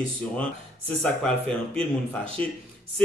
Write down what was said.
Kesyon an, se sa k pral fè anpil moun fache. Se.